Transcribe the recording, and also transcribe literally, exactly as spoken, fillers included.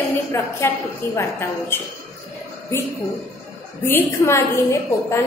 એમની પ્રખ્યાત ટૂંકી વાર્તાઓ છે. ભીખુ ભીખ માગીને પોતાના.